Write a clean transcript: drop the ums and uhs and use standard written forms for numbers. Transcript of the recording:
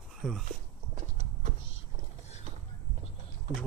是吧？